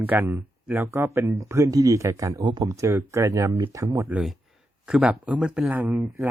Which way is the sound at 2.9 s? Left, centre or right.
Right.